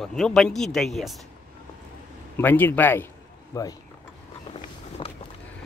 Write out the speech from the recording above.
Ну, бандит доест. Бандит, bye. Bye.